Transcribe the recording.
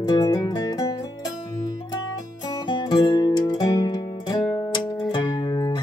(no speech)